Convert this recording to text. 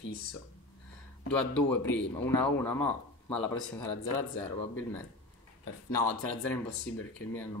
Fisso. 2-2 prima, 1-1, ma la prossima sarà 0-0 probabilmente. No, 0-0 è impossibile perché il Milan non